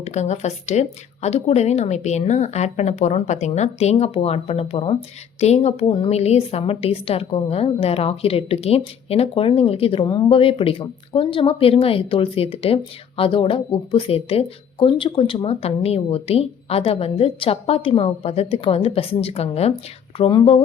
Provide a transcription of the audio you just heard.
போட்டுக்கோங்க ஃபஸ்ட்டு. அது கூடவே நம்ம இப்போ என்ன ஆட் பண்ண போகிறோம்னு பார்த்தீங்கன்னா தேங்காய் பூ ஆட் பண்ண போகிறோம். தேங்காய் பூ உண்மையிலேயே செம்ம டேஸ்ட்டாக இருக்குங்க இந்த ராகி ரொட்டிக்கு. ஏன்னா குழந்தைங்களுக்கு இது ரொம்பவே பிடிக்கும். கொஞ்சமாக பெருங்காயத்தூள் சேர்த்துட்டு அதோட உப்பு சேர்த்து கொஞ்சம் கொஞ்சமாக தண்ணியை ஊற்றி அதை வந்து சப்பாத்தி மாவு பதத்துக்கு வந்து பிசைஞ்சுக்கோங்க. ரொம்பவும்.